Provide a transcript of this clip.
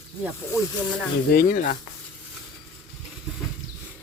Nia pu ui hiam mana. Ving la.